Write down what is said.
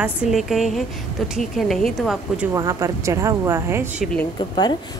से ले गए हैं तो ठीक है, नहीं तो आपको जो वहाँ पर चढ़ा हुआ है शिवलिंग पर।